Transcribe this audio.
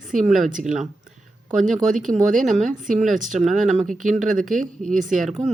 சிம்மில் வச்சுக்கலாம். கொஞ்சம் கொதிக்கும் போதே நம்ம சிம்மில் வச்சிட்டோம்னா தான் நமக்கு கிண்டுறதுக்கு ஈஸியாக இருக்கும்.